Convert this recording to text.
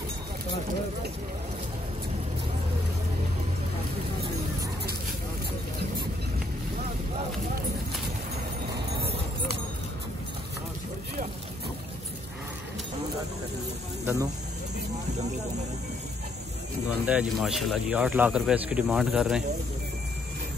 दंदों दोंदा है जी माशाल्लाह जी। 8 लाख रुपए इसकी डिमांड कर रहे हैं।